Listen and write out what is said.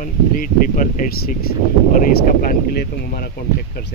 38886 और इसका प्लान के लिए तुम हमारा कांटेक्ट कर सकते।